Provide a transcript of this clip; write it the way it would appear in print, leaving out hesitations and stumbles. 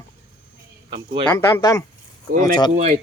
ตำกล้วย ตำตำตำ โอ้ แม่กล้วย